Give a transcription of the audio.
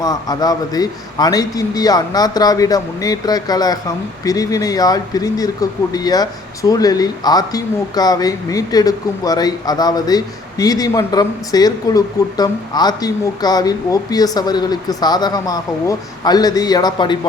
அதாவது அனைத்திந்திய அண்ணா திராவிட முன்னேற்ற கழகம் பிரிவினையால் பிரிந்திருக்கக்கூடிய சூழலில் அதிமுகவை மீட்டெடுக்கும் வரை, அதாவது நீதிமன்றம் செயற்குழு கூட்டம் அதிமுகவில் ஓபிஎஸ் அவர்களுக்கு சாதகமாகவோ அல்லது எடப்பாடி.